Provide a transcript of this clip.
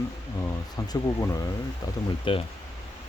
상처 부분을 따듬을 때.